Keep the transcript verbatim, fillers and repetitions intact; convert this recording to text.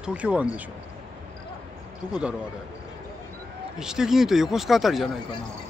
東京湾でしょ。どこだろうあれ。位置的に言うと横須賀あたりじゃないかな。